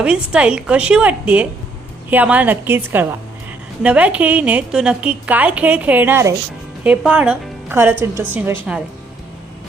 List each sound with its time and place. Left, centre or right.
0.0 s a woman's voice: centre